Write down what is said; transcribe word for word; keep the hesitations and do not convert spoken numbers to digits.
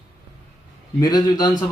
Miraj Vidhan Sabha.